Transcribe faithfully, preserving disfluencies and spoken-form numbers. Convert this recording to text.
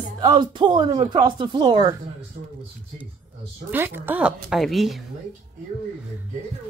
I was pulling him across the floor. Tonight, a story with some teeth. A search Back up, Ivy. Lake Erie, the gator.